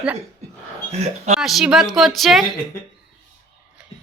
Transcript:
আশীর্বাদ করছে।